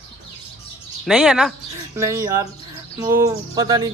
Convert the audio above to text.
नहीं है ना? नहीं यार, वो पता नहीं।